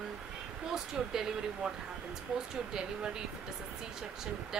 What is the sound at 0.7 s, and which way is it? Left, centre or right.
Speech, centre.